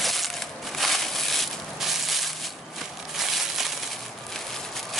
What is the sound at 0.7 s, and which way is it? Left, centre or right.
Crushing, centre.